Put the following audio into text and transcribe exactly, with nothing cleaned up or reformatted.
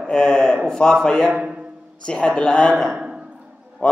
U faafaya si xad la-aan ah.